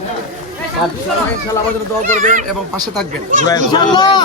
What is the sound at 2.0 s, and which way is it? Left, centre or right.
Speech, right.